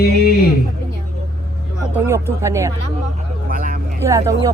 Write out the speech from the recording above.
ต้องยกทุกแผนก ที่เราต้องยก